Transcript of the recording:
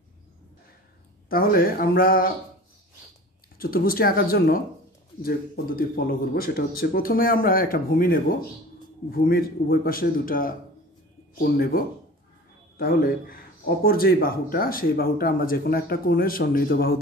তাহলে আমরা চতুর্ভুজটি আঁকার জন্য যে পদ্ধতি ফলো করব সেটা হচ্ছে, প্রথমে আমরা একটা ভূমি নেব, ভূমির উভয় পাশে দুটা কোণ নেব। তাহলে অপর যেই বাহুটা, সেই বাহুটা আমরা যে কোনো একটা কোণের সন্নিহিত বাহু।